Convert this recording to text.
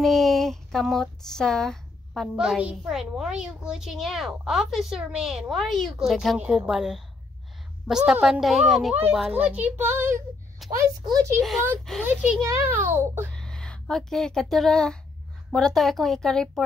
Ni kamot sa panday. Buggy friend, why are you glitching out? Officer man, why are you glitching Daghang out? Kubal. Basta panday nga ni Why is kubalan. Glitchy Bug? Why is Glitchy Bug glitching out? Okay, katura. Mura to akong ika-report.